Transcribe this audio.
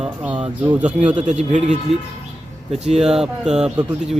जो जखमी होता त्याची भेट घेतली, त्याची प्रकृतीची.